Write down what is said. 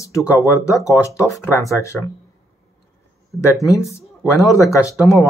To cover the cost of transaction. That means whenever the customer